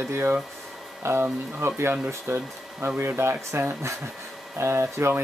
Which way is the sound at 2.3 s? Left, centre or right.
Right.